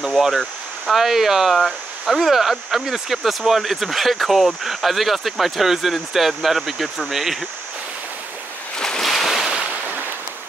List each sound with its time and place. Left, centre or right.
0.2 s speech: centre
8.7 s waves: left
9.0 s boat: centre
9.7 s a sound: right